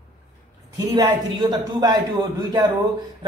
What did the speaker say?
3 by 3, यो त 2 by 2 हो, दुईटा रो।